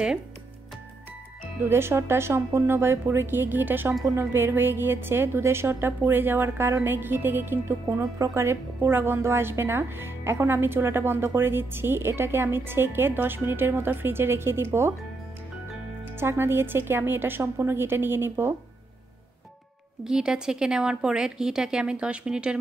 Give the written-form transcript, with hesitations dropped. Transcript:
দুধের সরটা সম্পূর্ণভাবে পুড়ে গিয়ে ঘিটা সম্পূর্ণ বের হয়ে গিয়েছে। দুধের সরটা পুড়ে যাওয়ার কারণে ঘি থেকে কিন্তু কোনো প্রকারের পোড়া গন্ধ আসবে না। এখন আমি চুলাটা বন্ধ করে দিচ্ছি। এটাকে আমি ছেঁকে 10 মিনিটের মতো ফ্রিজে রেখে দিব। ছাকনা দিয়ে ছেঁকে আমি এটা সম্পূর্ণ ঘিটা নিয়ে নিব। ঘিটা ছেঁকে নেওয়ার পরে ঘিটাকে আমি 10 মিনিটের